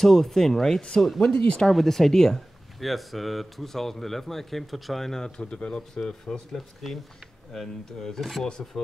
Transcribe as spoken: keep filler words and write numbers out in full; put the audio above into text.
So thin, right? So when did you start with this idea? Yes, uh, two thousand eleven I came to China to develop the first lab screen, and uh, this was the first.